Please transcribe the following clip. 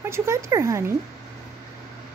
What you got there, honey?